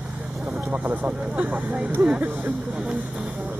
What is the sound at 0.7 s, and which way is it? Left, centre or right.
Speech, right.